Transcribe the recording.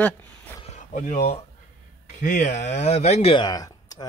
On your Kia Venga.